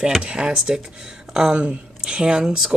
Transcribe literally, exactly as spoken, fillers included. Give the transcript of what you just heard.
Fantastic um, hand sculpt.